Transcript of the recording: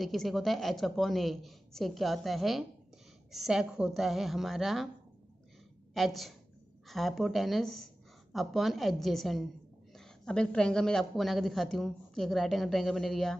देखिए सेक होता है एच अपॉन ए। सेक क्या होता है? सेक होता है हमारा H hypotenuse upon adjacent. अब एक ट्रायंगल में आपको बना के दिखाती हूँ। एक right angle triangle मैंने लिया।